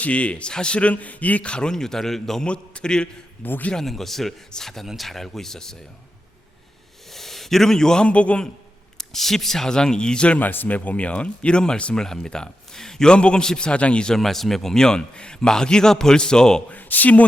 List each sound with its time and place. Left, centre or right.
0.0 s speech: left
1.5 s a man's voice: left
1.7 s a man's voice: centre
2.5 s a man's voice: left
3.4 s speech: left
3.8 s a man's voice: centre
7.1 s a sound: centre
8.0 s speech: left
9.0 s a man's voice: centre; by 10.3 s left
10.3 s speech: left
10.7 s a man's voice: left
14.2 s a man's voice: centre
16.6 s speech: left